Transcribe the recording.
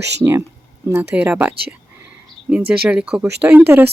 Rośnie na tej rabacie. Więc jeżeli kogoś to interesuje,